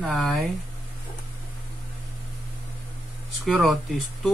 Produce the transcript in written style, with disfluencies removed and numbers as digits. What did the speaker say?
Ay square root is 2.